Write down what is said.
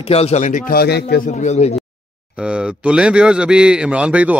क्या हाल चाल है? ठीक ठाक हैं? कैसे तबीयत भाई? तो लें व्यूअर्स, अभी इमरान भाई तो।